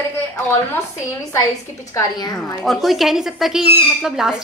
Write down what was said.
Almost same ही size की पिचकारियां हैं हमारे। और कोई कह नहीं सकता कि मतलब लास्ट।